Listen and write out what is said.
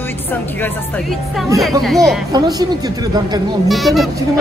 一さん着替えさせたい。ゆういちさんもやりたいね。もう楽しみって言ってる段階でもうネタに走り。